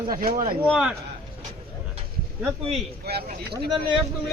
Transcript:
16, 21, 15 ને 1.